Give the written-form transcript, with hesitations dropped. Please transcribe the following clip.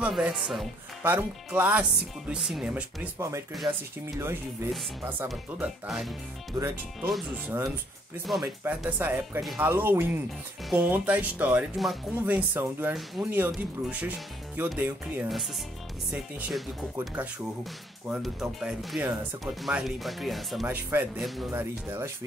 Versão para um clássico dos cinemas, principalmente que eu já assisti milhões de vezes, passava toda tarde, durante todos os anos, principalmente perto dessa época de Halloween. Conta a história de uma convenção de uma união de bruxas que odeiam crianças e sentem cheiro de cocô de cachorro quando estão perto de criança. Quanto mais limpa a criança, mais fedendo no nariz delas fica.